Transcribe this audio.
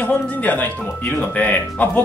日本人ではない人もいるので、まあ、僕